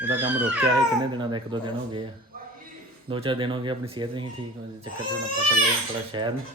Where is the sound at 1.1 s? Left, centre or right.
Centre.